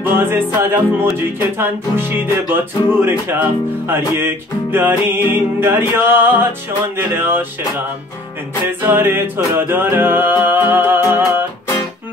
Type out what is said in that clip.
باز صدف موجی که تن پوشیده با تور کف، هر یک در این دریا چون دل عاشقم انتظار تو را دارد.